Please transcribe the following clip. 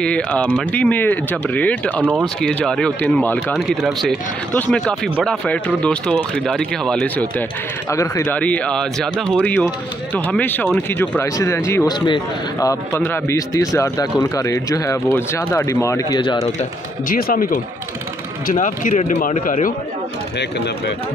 मंडी में जब rate announce किए जा रहे होते हैं मालकान की तरफ से, तो उसमें काफ़ी बड़ा फैक्टर दोस्तों ख़रीदारी के हवाले से होता है। अगर ख़रीदारी ज़्यादा हो रही हो तो हमेशा उनकी जो प्राइसेस हैं जी उसमें 15, 20, 30 हज़ार तक उनका रेट जो है वो ज़्यादा डिमांड किया जा रहा होता है। जी अस्सलाम वालेकुम जनाब, की रेट डिमांड कर रहे हो? 1.90।